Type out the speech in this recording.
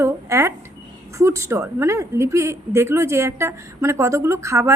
At food stall, মানে লিপি দেখলো যে একটা মানে কতগুলো খাবার।